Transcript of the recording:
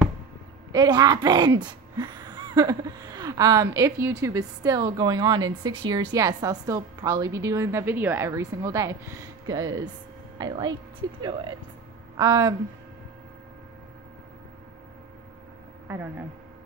It happened! If YouTube is still going on in 6 years, yes, I'll still probably be doing the video every single day because I like to do it. I don't know.